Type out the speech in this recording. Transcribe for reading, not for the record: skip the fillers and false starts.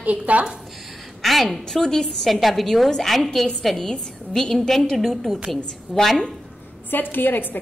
Ekta. And through these Shenta videos and case studies, we intend to do two things. One, set clear expectations.